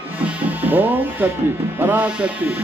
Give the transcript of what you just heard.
Om Shakti Parasakthi.